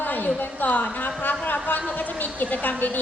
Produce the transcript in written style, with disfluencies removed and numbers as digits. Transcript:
มาอยู่กันก่อนนะคะพาร์คพารากอนเขาก็จะมีกิจกรรมดี